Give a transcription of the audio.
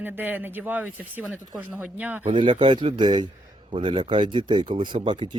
Ніде не діваються, всі вони тут кожного дня. Вони лякають людей, вони лякають дітей, коли собаки ті.